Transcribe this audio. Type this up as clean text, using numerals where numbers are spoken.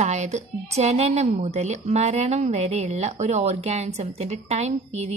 അതായത് ജനനം മുതൽ മരണം വരെയുള്ള ഒരു ഓർഗാനിസത്തിന്റെ ടൈം.